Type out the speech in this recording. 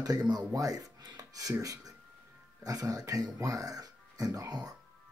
Taking my wife seriously. That's how I came wise in the heart.